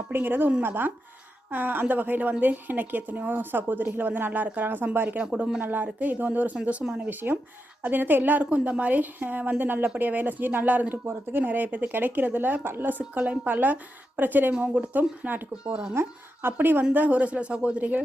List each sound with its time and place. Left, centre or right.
0.1 s a woman's voice: right
5.0 s speech: right
5.6 s a woman's voice: right
6.8 s speech: centre
7.1 s a woman's voice: right
11.0 s a woman's voice: right
15.6 s speech: centre
16.0 s a woman's voice: right
16.9 s speech: right